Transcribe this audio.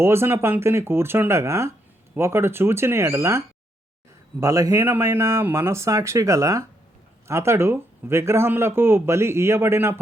భోజన పంక్తిని కూర్చుండగా ఒకడు చూచిన ఎడల బలహీనమైన మనస్సాక్షి గల అతడు విగ్రహములకు బలి ఇయ్యబడిన.